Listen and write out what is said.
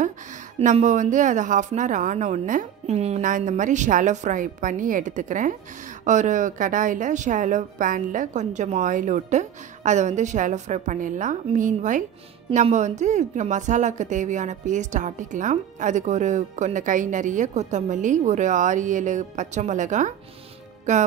நம்ம வந்து அதை half an hour ஆன உடனே நான் இந்த மாதிரி ஷாலோ ஃப்ரை பண்ணி எடுத்துக்கிறேன். ஒரு கடாயில் ஷாலோ பேனில் கொஞ்சம் ஆயில் விட்டு அதை வந்து ஷாலோ ஃப்ரை பண்ணிடலாம். மீன்வைல் நம்ம வந்து மசாலாவுக்கு தேவையான பேஸ்ட் ஆட்டிக்கலாம். அதுக்கு ஒரு கொஞ்சம் கை நிறைய கொத்தமல்லி, ஒரு 6-7 பச்சை மிளகாய்,